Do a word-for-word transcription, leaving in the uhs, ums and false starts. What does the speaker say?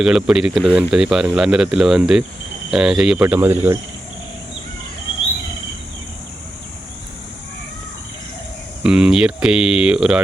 எப்படி இருக்கின்றது என்பதை பாருங்கள். அந்நேரத்தில் வந்து செய்யப்பட்ட மதில்கள். இயற்கை ஒரு.